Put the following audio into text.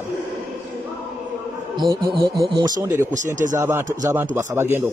Musondere ku sente z'abantu baffe abagenda.